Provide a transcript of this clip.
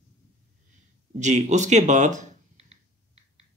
जी। उसके बाद।